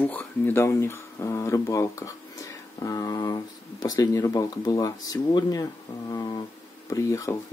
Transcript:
Двух недавних рыбалках. Последняя рыбалка была сегодня. Приехал.